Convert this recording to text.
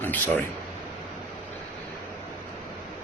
I'm sorry.